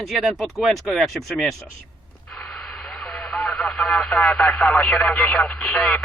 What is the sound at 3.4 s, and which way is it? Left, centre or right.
Speech, centre.